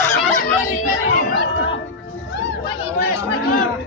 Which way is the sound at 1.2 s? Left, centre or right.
Left.